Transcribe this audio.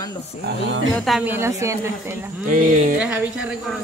Sí, yo también lo siento, Estela. Esa bicha reconoce.